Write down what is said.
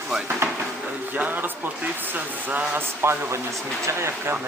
Я розплатився за спалювання сміття, яке